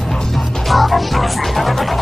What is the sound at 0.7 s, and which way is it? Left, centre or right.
Music, centre.